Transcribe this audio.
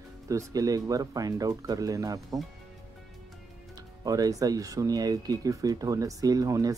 तो इसके लिए एक बार फाइंड आउट कर लेना आपको, और ऐसा इशू नहीं आएगा क्योंकि फिट होने सील होने।